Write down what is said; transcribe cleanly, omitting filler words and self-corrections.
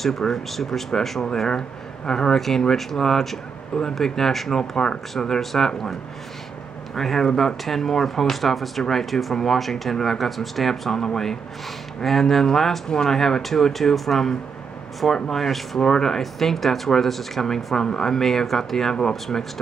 Super, super special there. Hurricane Ridge Lodge, Olympic National Park. So there's that one. I have about 10 more post office to write to from Washington, but I've got some stamps on the way. And then last one, I have a 202 from Fort Myers, Florida. I think that's where this is coming from. I may have got the envelopes mixed